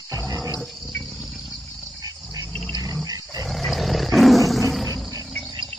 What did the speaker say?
(no speech)